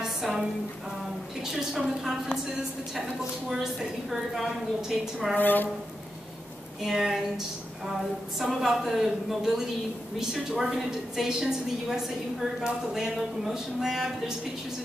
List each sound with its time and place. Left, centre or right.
0.0 s a sound: centre
1.4 s a woman's voice: centre
3.6 s a woman's voice: centre
5.4 s speech: left
6.8 s a woman's voice: centre